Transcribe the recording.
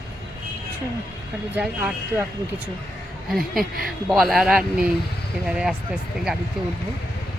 চলো তাহলে যাই, আর তো এখন কিছু মানে বলার আর নেই। এবারে আস্তে আস্তে গাড়িতে উঠবো।